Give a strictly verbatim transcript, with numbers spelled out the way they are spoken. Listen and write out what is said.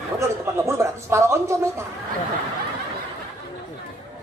Udah di tempat ngebul berarti separuh oncom eta.